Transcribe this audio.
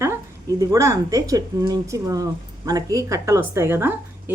ఇది కూడా అంతే, చెట్టు నుంచి మనకి కట్టలు వస్తాయి కదా.